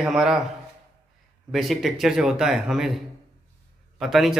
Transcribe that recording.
हमारा basic texture जो होता है हमें पता नहीं।